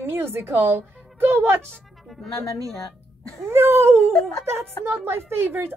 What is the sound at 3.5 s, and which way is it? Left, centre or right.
A woman's voice, right.